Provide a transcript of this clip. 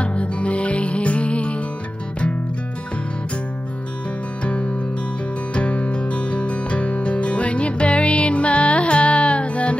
With me. When you buried my heart.